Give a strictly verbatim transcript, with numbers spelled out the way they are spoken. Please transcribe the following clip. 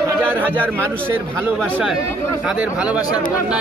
হাজার হাজার মানুষের ভালোবাসায়, তাদের ভালোবাসার বন্যায়।